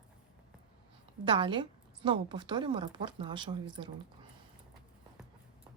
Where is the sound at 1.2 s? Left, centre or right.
Centre.